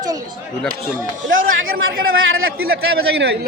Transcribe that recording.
2,40,000। এটা ওর আগের মার্কেটে ভাই 2.5 লাখ 3 লাখ টাকা বেচা কিনা।